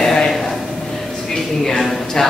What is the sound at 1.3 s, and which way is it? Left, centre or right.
Speech, centre.